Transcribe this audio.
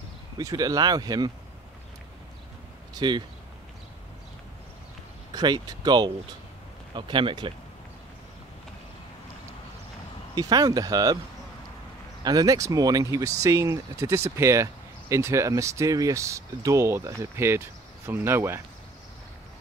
Which would allow him to create gold alchemically. He found the herb, and the next morning he was seen to disappear into a mysterious door that had appeared from nowhere.